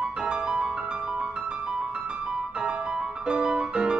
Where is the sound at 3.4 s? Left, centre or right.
Centre.